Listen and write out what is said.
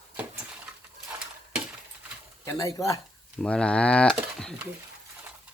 Kamay ko ah. Wala.